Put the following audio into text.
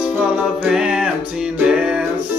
Full of emptiness.